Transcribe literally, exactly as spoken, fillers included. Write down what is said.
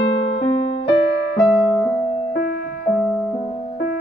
(no speech)